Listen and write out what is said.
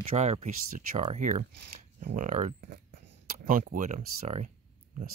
Drier pieces of char here, or punk wood, I'm sorry.